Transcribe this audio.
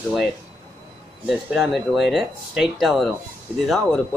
Wire, இந்த speedometer wire ஸ்ட்ரைட்டாக வரும். இதுதான் ஒரு.